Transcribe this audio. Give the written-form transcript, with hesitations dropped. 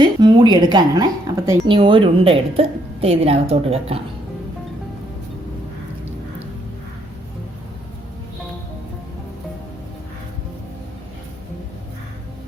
മൂടിയെടുക്കാനാണ്. അപ്പോഴത്തെ ഇനി ഒരുണ്ട എടുത്ത് ഇതിനകത്തോട്ട് വെക്കണം.